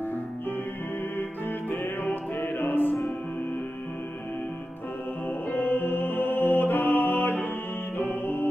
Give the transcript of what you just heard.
行く手を照らす灯台の。